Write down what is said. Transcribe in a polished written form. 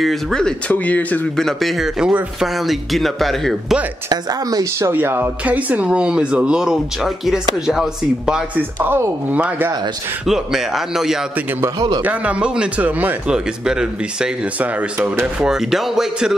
Really 2 years since we've been up in here, and we're finally getting up out of here. But as I may show y'all, Kason room is a little junky. That's because y'all see boxes. Oh my gosh. Look, man, I know y'all thinking, but hold up, y'all not moving into a month. Look, it's better to be safe than sorry. So therefore, you don't wait till the